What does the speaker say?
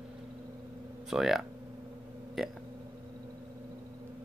So yeah.